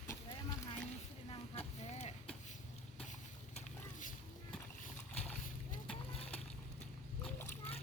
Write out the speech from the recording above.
ได้มาให้ได้นั่งพักแท้